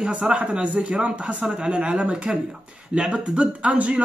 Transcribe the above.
صراحة أعزائي الكرام تحصلت على العلامة الكاملة. لعبت ضد أنجيلا.